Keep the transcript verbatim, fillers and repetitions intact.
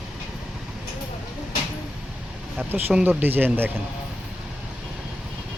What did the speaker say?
এত সুন্দর ডিজাইন দেখেন।